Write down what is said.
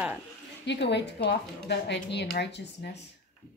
You can wait to go off the E in righteousness.